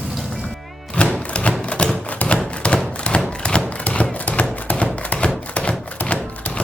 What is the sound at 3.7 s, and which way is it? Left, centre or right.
Typewriter, left.